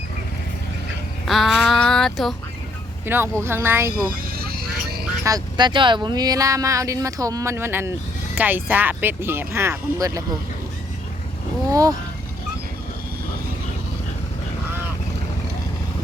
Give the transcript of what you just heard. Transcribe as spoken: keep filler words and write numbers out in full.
อ่าโถ พี่น้องผู้ข้างในผู้ หากตาจ้อยบ่มีเวลามาเอาดินมาถมมันมันอันไก่สะเป็ดแหบหากมันเบิดแล้วผู้ โอ้